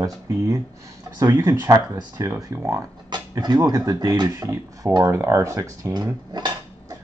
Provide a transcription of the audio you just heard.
USB. So you can check this too if you want. If you look at the data sheet for the R16,